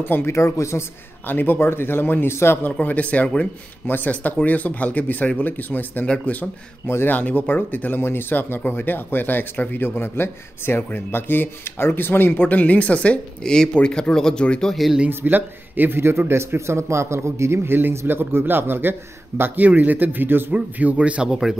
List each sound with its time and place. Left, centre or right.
0.0 s speech: left
0.3 s speech: left
1.2 s speech: left
2.6 s speech: left
3.8 s speech: left
4.1 s speech: left
7.1 s speech: left
12.4 s a woman's voice: left
15.0 s a man's voice: right
17.9 s a man's voice: right
20.5 s speech: right
21.3 s speech: centre